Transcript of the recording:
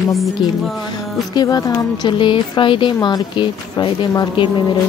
Mummy के लिए। उसके बाद हम चले Friday market. Friday market में मेरे।